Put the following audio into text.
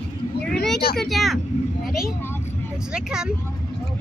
You're gonna make it go down. Ready? Here it come.